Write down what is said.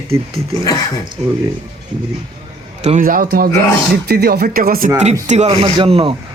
তৃপ্তিতে। তুমি যাও, তোমার জন্য তৃপ্তি দিয়ে অপেক্ষা করছে, তৃপ্তি করানোর জন্য।